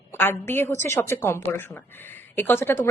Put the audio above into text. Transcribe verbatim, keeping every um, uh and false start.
আগ দিয়ে হচ্ছে সবচেয়ে কম পড়াশোনা। এই কথাটা তোমরা।